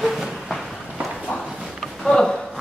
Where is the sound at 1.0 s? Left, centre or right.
Right.